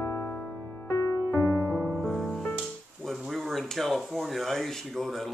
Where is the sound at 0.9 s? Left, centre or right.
Left.